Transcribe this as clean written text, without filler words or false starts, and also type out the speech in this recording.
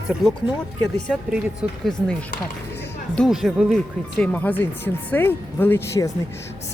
Це блокнот, 53% знижка. Дуже великий цей магазин Сінсей, величезний.